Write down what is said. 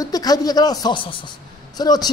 って帰ってきたから、そうそうそう。それを。